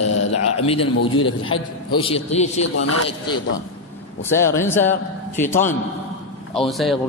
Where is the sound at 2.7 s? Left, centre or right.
Left.